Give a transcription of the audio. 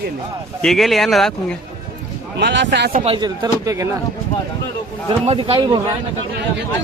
हे गेले, यांना दाखवून घ्या. मला असं असं पाहिजे तर उपयोग आहे ना. जर मध्ये काही भरून.